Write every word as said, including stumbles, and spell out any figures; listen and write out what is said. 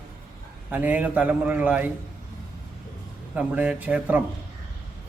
അനേക തലമുറകളായി നമ്മുടെ ക്ഷേത്രം.